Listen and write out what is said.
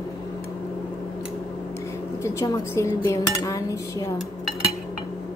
Ito siya magsilbi, ani siya.